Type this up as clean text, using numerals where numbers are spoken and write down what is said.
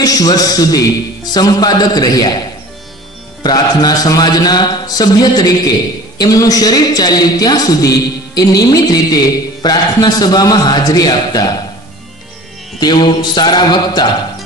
વર્ષ સુધી સંપાદક રહ્યા. પ્રાર્થના સમાજના સભ્ય તરીકે એમનું શરીર ચાલ્યું ત્યાં સુધી એ નિયમિત રીતે પ્રાર્થના સભામાં હાજરી આપતા. તેઓ સારા વક્તા.